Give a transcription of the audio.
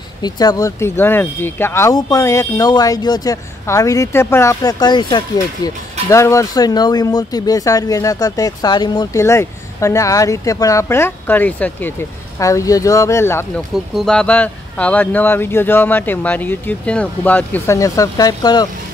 ઈચ્છાપૂર્તિ ગણેશજી, કે આવું પણ એક નવું આઈડિયો છે. આવી રીતે પણ આપણે કરી શકીએ છીએ. દર વર્ષે નવી મૂર્તિ બેસાડવી એના કરતાં એક સારી મૂર્તિ લઈ અને આ રીતે પણ આપણે કરી શકીએ છીએ. આ વિડીયો જોવા બદલ આપનો ખૂબ ખૂબ આભાર. આવા જ નવા વિડીયો જોવા માટે મારી યુટ્યુબ ચેનલ કુબાવત કિશનને સબસ્ક્રાઈબ કરો.